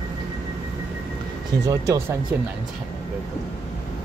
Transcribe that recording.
听说旧山线难产了，哥哥。